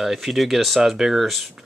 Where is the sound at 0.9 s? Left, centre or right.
Centre.